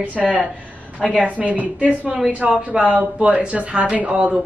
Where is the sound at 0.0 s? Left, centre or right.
Right.